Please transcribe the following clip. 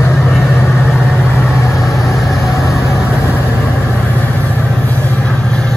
(no speech)